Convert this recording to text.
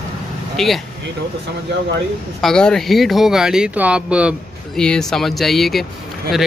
ठीक है, हीट हो तो समझ जाओ गाड़ी, अगर हीट हो गाड़ी तो आप ये समझ जाइए कि।